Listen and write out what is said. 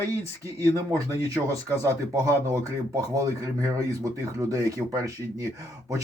Українські, і не можна нічого сказати поганого, крім похвали, крім героїзму тих людей, які в перші дні.